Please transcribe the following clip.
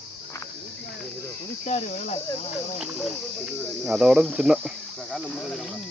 அதோட சின்ன.